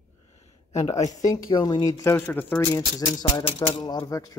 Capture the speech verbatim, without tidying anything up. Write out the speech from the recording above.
And I think you only need closer to three inches inside. I've got a lot of extra.